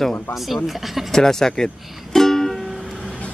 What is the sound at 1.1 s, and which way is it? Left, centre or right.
Speech, centre.